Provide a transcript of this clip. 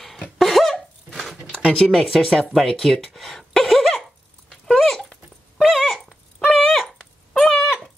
And she makes herself very cute.